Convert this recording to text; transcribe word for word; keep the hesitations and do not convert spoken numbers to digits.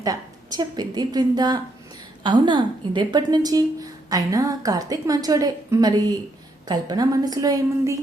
చెప్పింది బృంద. అవునా, ఇదెప్పటి నుంచి? అయినా కార్తీక్ మంచోడే. మరి కల్పన మనసులో ఏముంది?